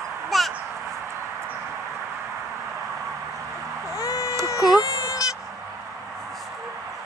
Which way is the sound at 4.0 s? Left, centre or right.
Left.